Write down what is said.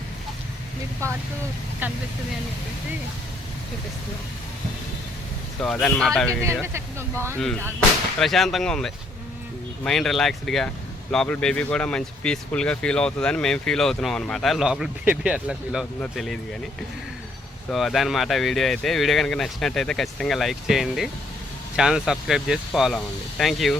మీకు పార్క్ కనిపిస్తుంది అని చెప్పేసి చూపిస్తున్నాం. సో అదనమాట వీడియో. పార్క్ అయితే కనుక చక్కగా బాగుంది, చాలా బాగుంది. ప్రశాంతంగా ఉంది, మైండ్ రిలాక్స్డ్గా, లోపల బేబీ కూడా మంచి పీస్ఫుల్గా ఫీల్ అవుతుందని మేము ఫీల్ అవుతున్నాం అనమాట. లోపల బేబీ ఎట్లా ఫీల్ అవుతుందో తెలియదు కానీ. సో అదనమాట వీడియో అయితే. వీడియో కనుక నచ్చినట్టయితే ఖచ్చితంగా లైక్ చేయండి, ఛానల్ సబ్స్క్రైబ్ చేసి ఫాలో అవ్వండి. Thank you.